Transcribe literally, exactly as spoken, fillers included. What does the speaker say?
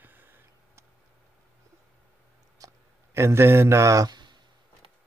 And then uh,